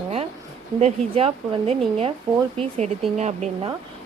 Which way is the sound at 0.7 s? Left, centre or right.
Right.